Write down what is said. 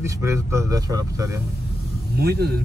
Desprezo da escola pizzaria. Muitas vezes.